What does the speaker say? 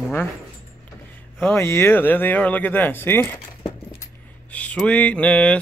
Oh yeah, there they are. Look at that. See? Sweetness.